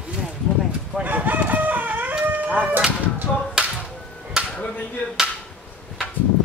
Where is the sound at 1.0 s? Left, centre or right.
Right.